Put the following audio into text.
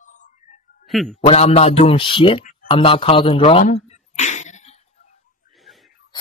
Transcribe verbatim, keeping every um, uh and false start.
Hmm. When I'm not doing shit, I'm not causing drama.